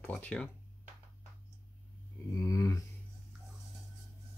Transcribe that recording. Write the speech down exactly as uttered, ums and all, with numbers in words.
Port here. Mm.